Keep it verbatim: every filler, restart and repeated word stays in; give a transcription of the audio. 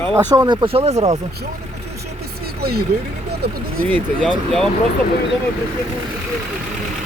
А що, вони почали зразу? Що вони хотіли, що я без світла їду? Я говорю, ребята, подивіться. Дивіться, я, я вам просто повідомив причину зупинки.